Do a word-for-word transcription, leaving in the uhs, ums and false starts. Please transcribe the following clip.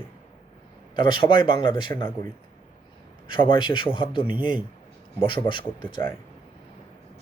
তারা সবাই বাংলাদেশের নাগরিক, সবাই সে সৌহার্দ্য নিয়েই বসবাস করতে চায়।